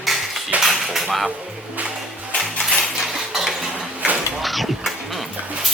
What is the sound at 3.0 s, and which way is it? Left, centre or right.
Cutlery, centre.